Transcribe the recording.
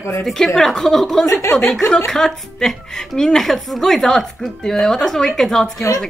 で、ケプラこのコンセプトで行くのかっつって、みんながすごいざわつくっていうね。私も一回ざわつきました。